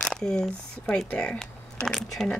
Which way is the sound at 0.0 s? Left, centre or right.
Centre.